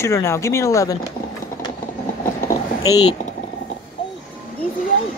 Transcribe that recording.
Shooter now. Give me an 11. 8. 8. Easy 8.